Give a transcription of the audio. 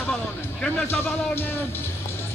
Balonem, jdeme za balonem!